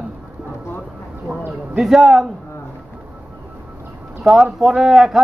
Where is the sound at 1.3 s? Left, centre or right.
Centre.